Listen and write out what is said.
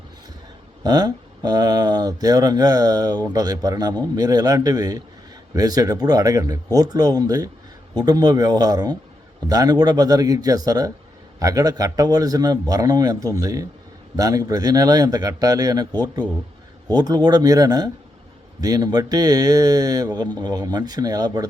తీవ్రంగా ఉంటుంది పరిణామం. మీరు ఎలాంటివి వేసేటప్పుడు అడగండి. కోర్టులో ఉంది కుటుంబ వ్యవహారం, దాన్ని కూడా బజారుకి ఇచ్చేస్తారా? అక్కడ కట్టవలసిన భరణం ఎంత ఉంది, దానికి ప్రతి నెల ఎంత కట్టాలి అనే కోర్టులు కూడా మీరేనా? దీన్ని బట్టి ఒక మనిషిని ఎలా పడితే.